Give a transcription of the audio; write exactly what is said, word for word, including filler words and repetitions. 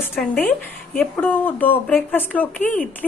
అండి. ఎప్పుడు దో బ్రేక్ఫాస్ట్లోకి ఇడ్లీ.